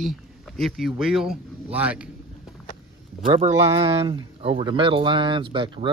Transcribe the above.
if you will, like rubber line over to metal lines, back to rubber.